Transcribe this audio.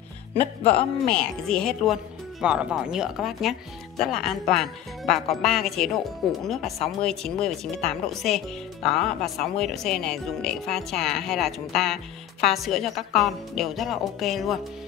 Nứt vỡ mẻ cái gì hết luôn. Vỏ là vỏ nhựa các bác nhé, rất là an toàn. Và có ba cái chế độ ủ nước là 60, 90 và 98 độ C. Đó, và 60 độ C này dùng để pha trà hay là chúng ta pha sữa cho các con đều rất là ok luôn.